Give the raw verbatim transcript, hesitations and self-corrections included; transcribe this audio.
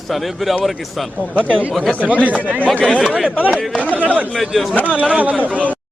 ఇస్తాను, ఎవ్రీ అవర్కి ఇస్తాను. Okay okay sir, please. Okay. నడవాలి, నడవాలి.